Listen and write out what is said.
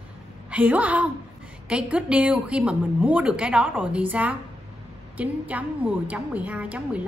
Hiểu không? Cái good deal khi mà mình mua được cái đó rồi thì sao? 9 chấm, 10 chấm, 12 chấm, 15.